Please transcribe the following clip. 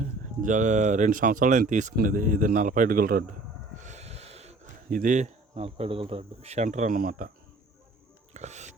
2 సంవత్సరాలు నేను తీసుకునేది. ఇది 40 అడుగుల రోడ్డు. ఇది 40 అడుగుల రోడ్డు సెంటర్ అన్నమాట.